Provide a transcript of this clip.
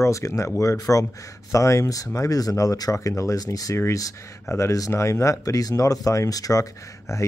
I was getting that word from. Thames. Maybe there's another truck in the Lesney series that is named that, but he's not a Thames truck.